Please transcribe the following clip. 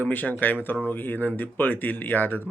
कमी शंका आहे मित्रांनो की ही नंदी पळतील या आदत.